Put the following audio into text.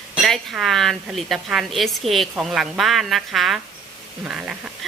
ได้ทานผลิตภัณฑ์ SK ของหลังบ้านนะคะ มาแล้วค่ะ